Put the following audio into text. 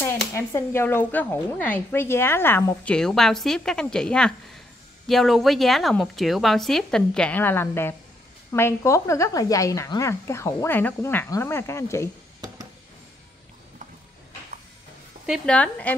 Em xin giao lưu cái hũ này với giá là 1 triệu bao ship các anh chị ha. Giao lưu với giá là 1 triệu bao ship, tình trạng là lành đẹp. Men cốt nó rất là dày nặng ha. Cái hũ này nó cũng nặng lắm nha các anh chị. Tiếp đến em.